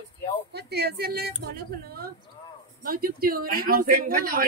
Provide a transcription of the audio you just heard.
ก๋วยเตี๋ยวเส้นเล็กบ่แล้วเพลอ เราจุบจือ ไปเอาเส้นเขาจะ